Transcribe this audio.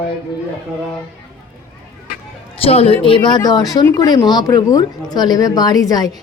চলো এবার দর্শন করে মহাপ্রভুর, চলো এবার বাড়ি যাই।